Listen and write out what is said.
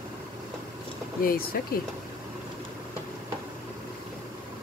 E é isso aqui.